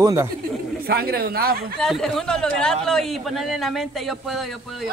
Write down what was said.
Segunda. Sangre de una. La segunda, lograrlo y ponerle en la mente, yo puedo, yo puedo, yo.